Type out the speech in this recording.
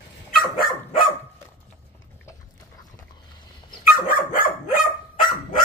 (no speech)